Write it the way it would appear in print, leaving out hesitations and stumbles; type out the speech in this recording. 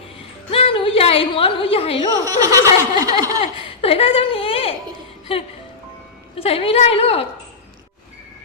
หน้าหนูใหญ่หัวหนูใหญ่ลูก ใส่ได้เท่านี้ ใส่ไม่ได้ลูก